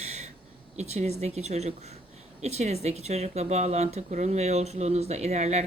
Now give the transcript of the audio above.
İçinizdeki çocuk. İçinizdeki çocukla bağlantı kurun ve yolculuğunuzda ilerlerken.